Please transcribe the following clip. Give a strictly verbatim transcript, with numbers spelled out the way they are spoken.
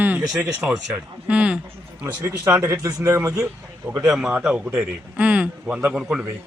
ఇక శ్రీకృష్ణ వచ్చాడు. మన శ్రీకృష్ణ అంటే రేట్ తెలిసిందే మనకి. ఒకటే మాట, ఒకటే రేటు. వంద కొనుక్కోండి, వెయ్యి.